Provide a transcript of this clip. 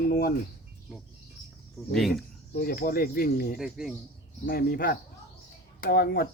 นวณ วิ่ง โดยเฉพาะเลขวิ่งนี่ เลขวิ่ง ไม่มีพลาด แต่ว่างวด